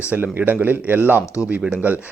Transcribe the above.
செல்லும் இடங்களில் எல்லாம் தூவி விடுங்கள்.